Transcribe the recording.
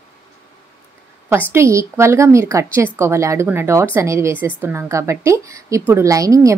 First ఈక్వల్గా మీరు cut చేసుకోవాలి, అడుగున డాట్స్ అనేది వేసేస్తున్నాం కాబట్టి. ఇప్పుడు లైనింగ్.